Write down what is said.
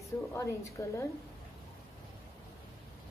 Orange colour.